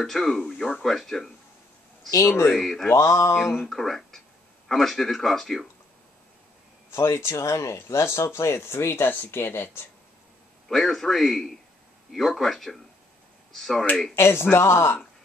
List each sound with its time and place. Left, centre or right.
0.0 s speech: centre
2.0 s speech: left
2.4 s speech: centre
3.0 s speech: left
3.6 s speech: centre
6.9 s speech: left
10.7 s speech: centre
14.1 s speech: left